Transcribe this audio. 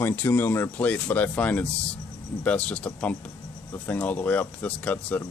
0.2 millimeter plate, but I find it's best just to pump the thing all the way up. This cuts at